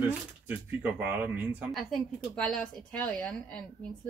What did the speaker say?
Does Picobello mean something? I think Picobello is Italian and means